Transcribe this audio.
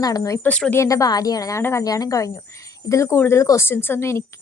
നടന്നു. ഇപ്പോൾ ശ്രുതി എന്റെ ഭാര്യയാണ്. ഞങ്ങളുടെ കല്യാണം കഴിഞ്ഞു. ഇതിൽ കൂടുതൽ ക്വസ്റ്റ്യൻസ് ഒന്നും എനിക്ക്.